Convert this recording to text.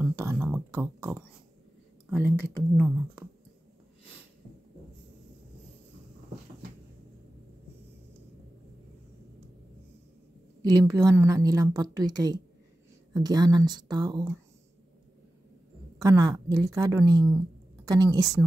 Unta na magkawkaw. Galing kay tugnaw man pud. Gilimpyuhan man na nilang patoy kay agianan sa tao. Kana delikado ning kaning isno.